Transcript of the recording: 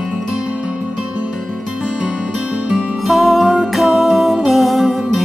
Our colony.